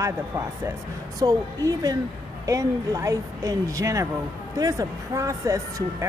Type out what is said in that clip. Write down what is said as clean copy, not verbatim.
The process. So even in life in general, there's a process to